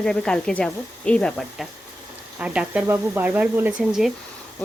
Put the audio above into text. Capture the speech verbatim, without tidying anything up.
যাবে, কালকে যাব, এই ব্যাপারটা। আর ডাক্তারবাবু বারবার বলেছেন যে।